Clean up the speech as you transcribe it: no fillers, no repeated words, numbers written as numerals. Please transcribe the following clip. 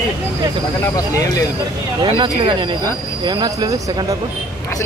Second half అసలు ఏం లేదు. ఏం నచ్చలేదు అన్నయ్య నీకు? ఏం నచ్చలేదు సెకండ్ హాఫ్? అసలు.